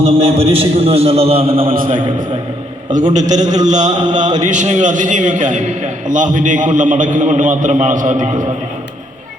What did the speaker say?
നമ്മെ പരീക്ഷിക്കുന്നു എന്നുള്ളതാണ് നാം മനസ്സിലാക്കേണ്ടത്. അതുകൊണ്ട് ഇത്തരത്തിലുള്ള പരീക്ഷണങ്ങൾ അതിജീവിക്കാൻ അള്ളാഹുവിലേക്കുള്ള മടക്കം കൊണ്ട് മാത്രമാണ് സാധിക്കുക.